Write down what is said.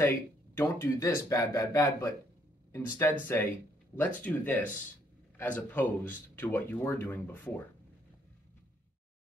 Say, don't do this, bad, bad, bad, but instead say, let's do this as opposed to what you were doing before.